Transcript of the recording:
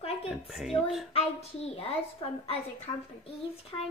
and Like it's paint. Stealing ideas from other companies, kind.